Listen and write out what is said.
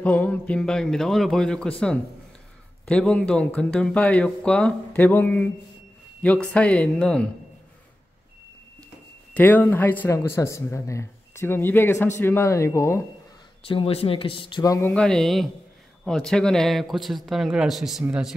봄 빈방입니다. 오늘 보여드릴 것은 대봉동 건들바위역과 대봉역 사이에 있는 대연하이츠라는 곳이었습니다. 네. 지금 231만원이고 지금 보시면 이렇게 주방 공간이 최근에 고쳐졌다는 걸 알 수 있습니다.